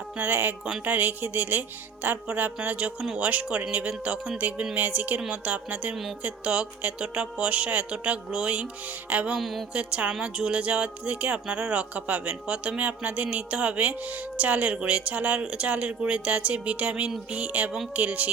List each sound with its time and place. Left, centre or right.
0.2 s speech: right
5.9 s a woman's voice: centre
6.2 s speech: right
9.4 s a woman's voice: centre
9.7 s speech: right